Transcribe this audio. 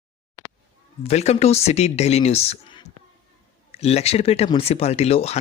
Welcome to city daily news. Luxettipet మున్సిపాలిటీలో.